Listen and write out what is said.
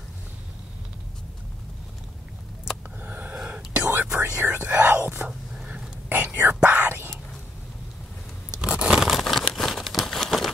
Do it for your health and your body.